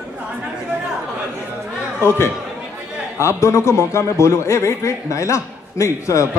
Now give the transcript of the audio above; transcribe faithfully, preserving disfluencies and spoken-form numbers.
Okay, आप दोनों को मौका मैं बोलूं। ए वेट वेट, नायला नहीं।